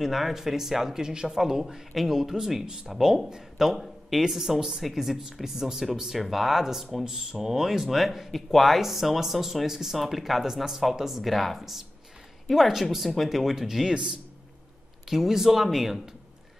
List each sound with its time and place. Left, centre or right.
0.0 s speech: centre
2.6 s speech: right
3.6 s speech: centre
6.1 s speech: centre
15.0 s speech: centre